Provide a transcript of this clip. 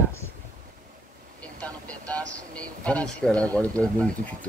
Quem tá no pedaço meio Vamos esperar agora 2023.